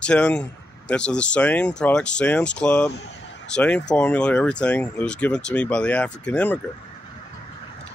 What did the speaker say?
10, that's of the same product, Sam's Club, same formula, everything that was given to me by the African immigrant.